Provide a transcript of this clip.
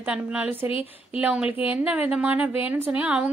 அனுப்புனாலும் சரி, இல்லை உங்களுக்கு எந்த விதமான வேணும்னு சொன்னீங்க அவங்க.